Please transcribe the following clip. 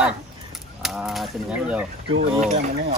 Xin nhắm vô. Chua.